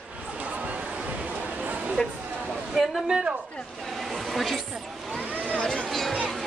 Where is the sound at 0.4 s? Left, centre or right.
Right.